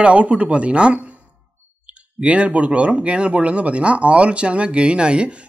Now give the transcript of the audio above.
Output பார்த்தீங்கன்னா gainer போர்டுக்குள்ள வரும். Gainer போர்டுலேருந்து பார்த்தீங்கன்னா 6 சேனலுமே கெயின் ஆகி